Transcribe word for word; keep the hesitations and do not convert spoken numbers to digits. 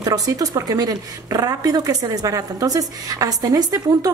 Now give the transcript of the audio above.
Trocitos porque miren, rápido que se desbarata. Entonces, hasta en este punto.